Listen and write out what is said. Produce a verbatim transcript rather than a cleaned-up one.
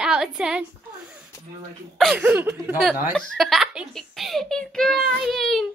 Out of ten. Not nice. He's crying.